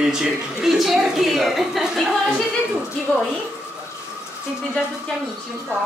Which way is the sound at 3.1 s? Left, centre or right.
Centre.